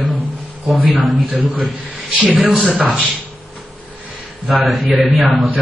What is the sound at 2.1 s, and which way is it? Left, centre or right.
Speech, centre.